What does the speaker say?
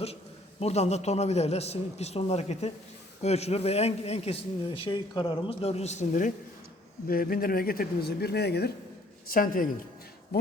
Buradan da tornavidayla pistonun hareketi ölçülür ve en kesin şey kararımız dördüncü silindiri bindirmeye getirdiğimizde bir neye gelir? Senteye gelir.